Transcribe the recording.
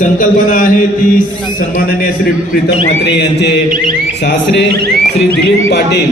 संकल्पना आहे ती सन्माननीय श्री प्रीतम म्हात्रे यांचे सासरे श्री दिलीप पाटील.